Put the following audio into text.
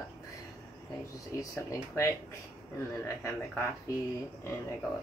I just eat something quick, and then I have my coffee, and I go.